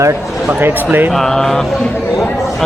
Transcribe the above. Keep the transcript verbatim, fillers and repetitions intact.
Art, paki-explain. Ah,